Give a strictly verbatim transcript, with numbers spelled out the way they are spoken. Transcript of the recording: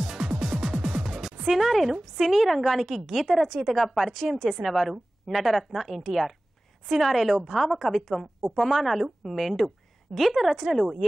సినారేను సినీ రంగానికి గీత రచయితగా పరిచయం చేసిన వారు నటరత్న ఎన్టీఆర్. సినారేలో భావ కవిత్వం, ఉపమానాలు మెండు. గీత రచనలు.